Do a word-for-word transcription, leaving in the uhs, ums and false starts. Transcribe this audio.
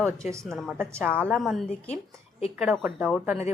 వచ్చేస్తుంది అనమాట. చాలామందికి ఇక్కడ ఒక డౌట్ అనేది.